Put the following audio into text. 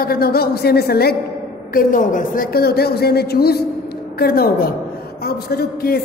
करना होगा, उसे हमें सेलेक्ट करना होगा। सेलेक्ट करना होता है, उसे हमें चूज करना होगा। अब उसका जो केस।